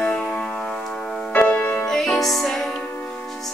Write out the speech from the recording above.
They say.